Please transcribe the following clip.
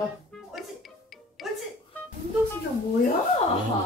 옳지, 옳지. 운동신경 뭐야?